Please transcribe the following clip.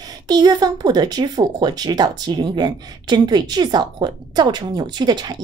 缔约方不得支付或指导其人员针对制造或造成扭曲的产业。